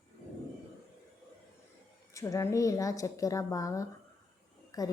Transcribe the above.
చూడండి, ఇలా చక్కెర బాగా.